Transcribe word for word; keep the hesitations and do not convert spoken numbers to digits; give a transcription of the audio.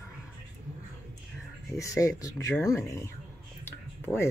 They say it's Germany. Boy,